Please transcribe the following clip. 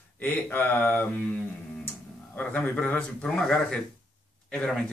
E avrà tempo di prepararsi per una gara che è veramente